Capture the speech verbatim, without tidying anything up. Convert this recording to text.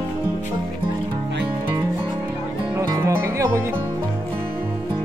No smoking iki apa iki?